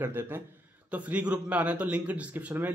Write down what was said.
कर देते हैं। तो फ्री ग्रुप में आना है तो लिंक डिस्क्रिप्शन में।